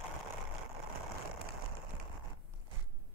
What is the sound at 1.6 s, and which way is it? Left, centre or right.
Rain on surface, right.